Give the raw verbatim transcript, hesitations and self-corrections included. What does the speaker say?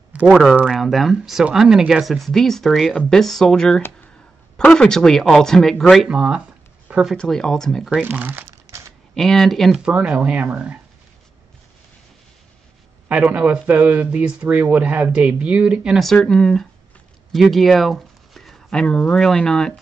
border around them. So I'm gonna guess it's these three: Abyss Soldier, Perfectly Ultimate Great Moth, Perfectly Ultimate Great Moth, and Inferno Hammer. I don't know if those, these three would have debuted in a certain Yu-Gi-Oh! I'm really not